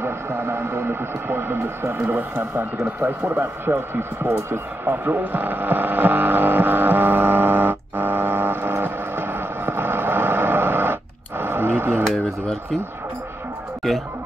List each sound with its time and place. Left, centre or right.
0.0 s speech: right
2.0 s speech: right
2.5 s speech: right
3.3 s speech: right
5.0 s hum: right
13.8 s music: centre